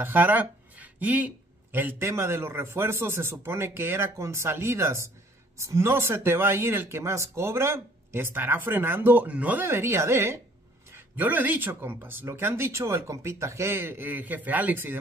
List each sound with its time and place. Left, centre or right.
0.0 s speech: right
9.7 s speech: right
11.1 s speech: right